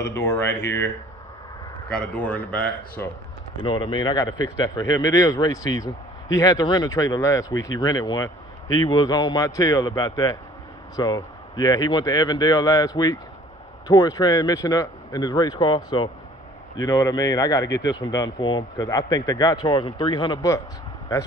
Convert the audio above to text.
Another door right here. Got a door in the back, so you know what I mean? I got to fix that for him. It is race season. He had to rent a trailer last week. He rented one. He was on my tail about that. So yeah, he went to Evandale last week, tore his transmission up in his race car. So you know what I mean? I got to get this one done for him because I think the guy charged him 300 bucks. That's